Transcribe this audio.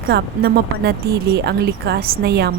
Na mapanatili ang likas na yaman.